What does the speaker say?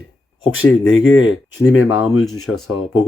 혹시 내게 주님의 마음을 주셔서 복음을